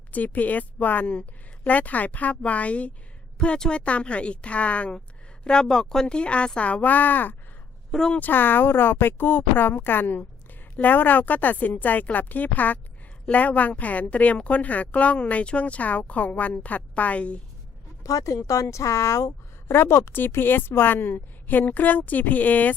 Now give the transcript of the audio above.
GPS 1 และถ่ายภาพไว้ เพื่อช่วยตามหาอีกทาง เราบอกคนที่อาสาว่า รุ่งเช้าเราไปกู้พร้อมกัน แล้วเราก็ตัดสินใจกลับที่พัก และวางแผนเตรียมค้นหากล้องในช่วงเช้าของวันถัดไป พอถึงตอนเช้า ระบบ GPS 1 เห็นเครื่อง GPS